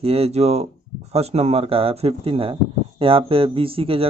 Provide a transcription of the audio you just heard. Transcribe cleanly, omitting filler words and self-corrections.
ये जो first number का है 15 है, यहाँ पे BC के जगह।